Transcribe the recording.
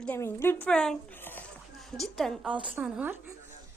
Demeyin lütfen. Cidden 6 tane var.